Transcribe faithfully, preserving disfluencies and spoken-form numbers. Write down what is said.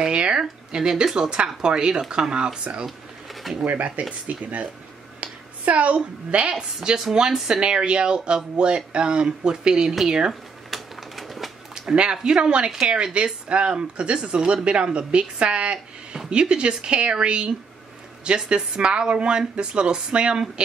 There. And then this little top part, it'll come off, so ain't worry about that sticking up. So that's just one scenario of what um, would fit in here. Now, if you don't want to carry this, um, because this is a little bit on the big side, you could just carry just this smaller one, this little slim.